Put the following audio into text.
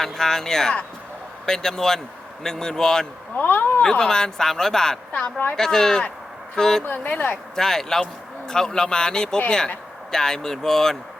านทางเนี่ย ค่ะ เป็นจำนวน 10,000 วอน โอ้ หรือประมาณ 300 บาท 300 ก็คือ บาทเข้าเมืองได้เลย ใช่เรามานี่ปุ๊บเนี่ย แพงนะ จ่าย10,000วอน